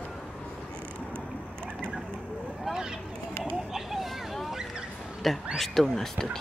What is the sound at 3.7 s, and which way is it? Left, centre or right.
Vehicle, centre.